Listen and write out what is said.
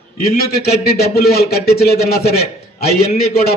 ఇల్లుకి కట్టి డబ్బులు వాళ్ళు కట్టించలేదన్నా సరే అవన్నీ కూడా.